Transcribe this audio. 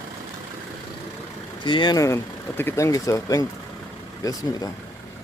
뒤에는 어떻게 당겨서 뺐습니다.